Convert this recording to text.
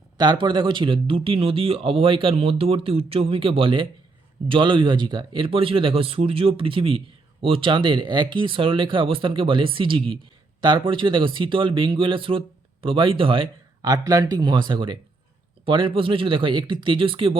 তারপর দেখো ছিল দুটি নদী অববাহিকার মধ্যবর্তী উচ্চভূমিকে বলে জলবিভাজিকা। এরপরে ছিল দেখো সূর্য, পৃথিবী ও চাঁদের একই সরলরেখা অবস্থানকে বলে সিজিগি। তারপরে ছিল দেখো শীতল বেঙ্গুয়েলা স্রোত প্রবাহিত হয় আটলান্টিক মহাসাগরে। পরের প্রশ্ন ছিল দেখো একটি তেজস্ক্রিয়।